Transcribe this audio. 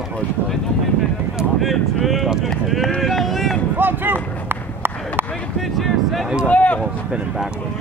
Hard turn. He got the ball spinning backwards.